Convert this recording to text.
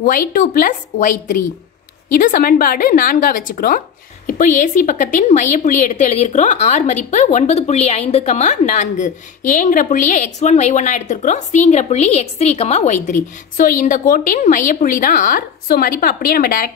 y2 plus y3. இது சமன்பாடு 4 வச்சுக்கிறோம். இப்போ ஏசி பக்கத்தின் மையப்புள்ளி எடுத்து எழுதியிருக்கிறோம். ஆர் மதிப்பு 9.5, 4. ஏங்கிற புள்ளியை x1 y1 எடுத்திருக்கிறோம். சிங்கிற புள்ளி x3, y3. So இந்த கோட்டின் மையப்புள்ளி தான் ஆர். ஸோ மதிப்பு அப்படியே நம்ம டைரக்டா